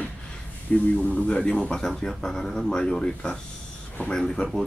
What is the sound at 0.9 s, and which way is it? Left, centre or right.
Speech, left.